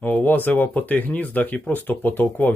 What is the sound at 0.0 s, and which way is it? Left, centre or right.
Speech, left.